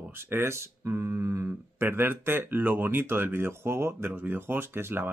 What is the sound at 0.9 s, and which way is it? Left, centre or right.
Speech, right.